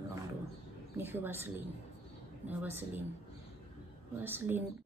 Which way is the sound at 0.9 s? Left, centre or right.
Centre.